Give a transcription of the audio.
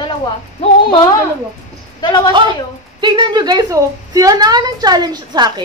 Dalawa. Oo nga. Dalawa. Dalawa sa'yo. Tingnan nyo guys, oh. Sila na nga ng challenge sa akin.